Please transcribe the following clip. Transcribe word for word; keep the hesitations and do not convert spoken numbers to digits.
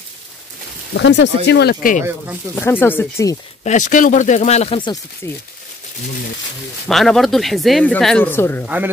ب خمسة وستين ولا بكام؟ ب خمسة وستين. باشكاله برضو يا جماعة على خمسة وستين. معانا برضو الحزام بتاع السرة. عامل.